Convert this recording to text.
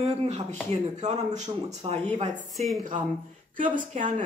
Habe ich hier eine Körnermischung und zwar jeweils 10 Gramm Kürbiskerne.